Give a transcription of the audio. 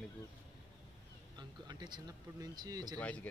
మీకు? అంటే చిన్నప్పటి నుంచి. కొంచెం వాయిస్.